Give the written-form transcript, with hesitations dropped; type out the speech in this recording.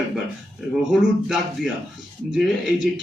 একবার হলুদ দাগ দিয়া যে এই যে।